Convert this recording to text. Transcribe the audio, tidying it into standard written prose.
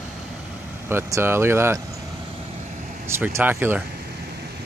But look at that. Spectacular.